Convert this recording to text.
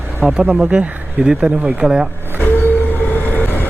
അപ്പം നമുക്ക് ഇതിൽ തന്നെ പോയി കളയാം.